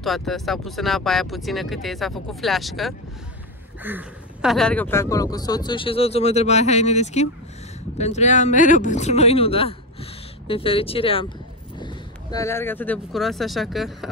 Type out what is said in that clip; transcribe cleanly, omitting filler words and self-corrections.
Toată, s-a pus în apa aia puțină cât e, s-a făcut fleașcă. Aleargă pe acolo cu soțul și soțul mă întrebă, ai haine de schimb? Pentru ea am mereu, pentru noi nu, da. Din fericire am. Dar aleargă atât de bucuroasă, așa că.